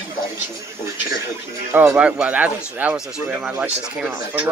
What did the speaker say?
Barbecue or cheddar jalapeno. Oh, right. Well, that was just where my light just came out.